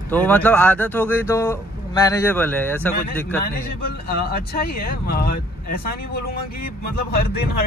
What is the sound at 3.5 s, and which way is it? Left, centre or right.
A man's voice, left.